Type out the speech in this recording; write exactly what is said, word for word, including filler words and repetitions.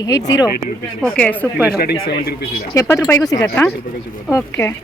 Eight zero. Okay, super. Starting seventy rupees ಇದೆ. ಎಪ್ಪತ್ತು ರೂಪಾಯಿಗೂ ಸಿಗತ್ತಾ? ರೂಪಾಯಿಗೆ ಸಿಗುತ್ತೆ. ಓಕೆ.